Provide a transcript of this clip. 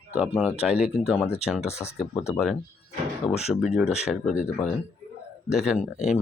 তো আপনারা চাইলে কিন্তু আমাদের চ্যানেলটা সাবস্ক্রাইব করতে পারেন, অবশ্যই ভিডিওটা শেয়ার করে দিতে পারেন। দেখেন এই।